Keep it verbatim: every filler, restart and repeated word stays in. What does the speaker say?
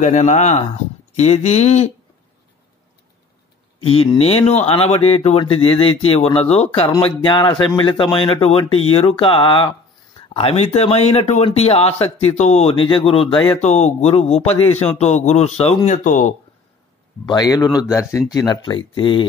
గననా ఏది ఈ నేను అనబడేటువంటిది ఏదైతే ఉన్నదో కర్మజ్ఞాన సమ్మిళితమైనటువంటి ఎరుక అమితమైనటువంటి ఆసక్తితో, నిజగురు దయతో, గురు ఉపదేశంతో, గురు సంజ్ఞతో బయలును దర్శించినట్లయితే.